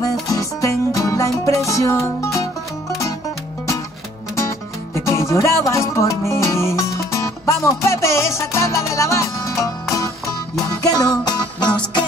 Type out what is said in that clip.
Veces tengo la impresión de que llorabas por mí. Vamos, Pepe, esa tabla de lavar. Y aunque no nos